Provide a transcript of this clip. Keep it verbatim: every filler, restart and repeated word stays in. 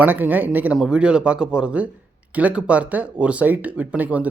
வணக்கங்க. இன்றைக்கி நம்ம வீடியோவில் பார்க்க போகிறது கிழக்கு பார்த்த ஒரு சைட் விற்பனைக்கு வந்து.